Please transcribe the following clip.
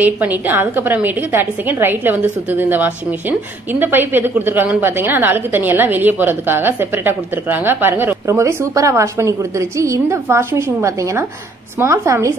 Wait பண்ணிட்டு அதுக்கப்புறமேட்டுக்கு 30 second ரைட்ல வந்து சுத்துது இந்த வாஷிங் மிஷின். இந்த பைப் எது கொடுத்துருக்காங்கன்னு பாத்தீங்கன்னா அந்த அழுக்கு தண்ணி எல்லாம் வெளியே போறதுக்காக செப்பரேட்டா கொடுத்துருக்காங்க. பாருங்க, ரொம்பவே சூப்பரா வாஷ் பண்ணி கொடுத்துருச்சு. இந்த வாஷிங் மிஷின் பாத்தீங்கன்னா ஸ்மால் ஃபேமிலிஸ்.